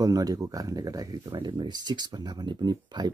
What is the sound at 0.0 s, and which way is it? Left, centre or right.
Speech, right.